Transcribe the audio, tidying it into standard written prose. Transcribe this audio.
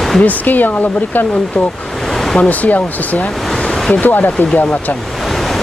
Rezeki yang Allah berikan untuk manusia khususnya itu ada tiga macam.